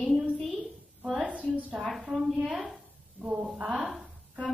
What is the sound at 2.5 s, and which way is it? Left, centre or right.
Speech, right.